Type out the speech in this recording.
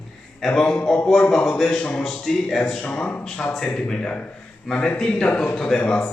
এবং অপর বাহুদের সমষ্টি এস সমান 7 সেন্টিমিটার। মানে তিনটা তথ্য দেওয়া আছে।